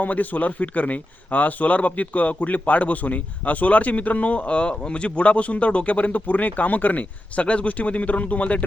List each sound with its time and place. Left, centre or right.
0.0 s speech: left